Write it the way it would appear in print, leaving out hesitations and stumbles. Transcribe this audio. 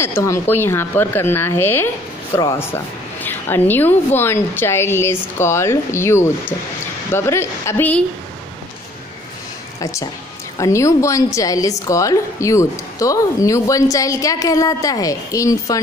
तो हमको यहाँ पर करना है cross. A new born child is called youth, बराबर। अभी अच्छा, a new born child is called youth, तो new born child क्या कहलाता है? इन्फेंट।